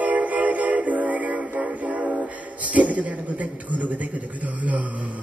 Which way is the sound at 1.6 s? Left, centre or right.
Right.